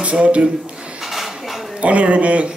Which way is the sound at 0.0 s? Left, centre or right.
Right.